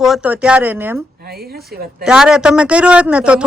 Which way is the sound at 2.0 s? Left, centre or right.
Centre.